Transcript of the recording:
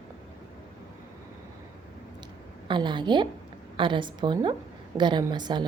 అలాగే అర స్పూను గరం మసాలా.